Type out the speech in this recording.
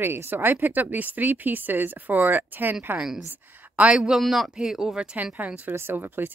So I picked up these three pieces for £10. I will not pay over £10 for a silver plated.